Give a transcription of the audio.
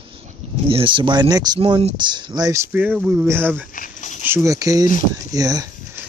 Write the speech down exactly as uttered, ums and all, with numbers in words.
Yeah, so by next month, Life Spear, we will have sugar cane. Yeah.